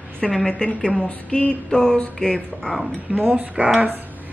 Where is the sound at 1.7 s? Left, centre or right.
Centre.